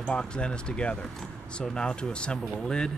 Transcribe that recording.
The box then is together. So now to assemble the lid.